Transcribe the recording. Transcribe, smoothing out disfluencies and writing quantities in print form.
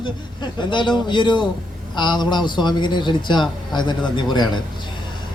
എന്തായാലും ഈ ഒരു നമ്മുടെ ഹൗസ് വാമിങ്ങിനെ ക്ഷണിച്ച ആദ്യം തന്നെ നന്ദി പറയാണ്.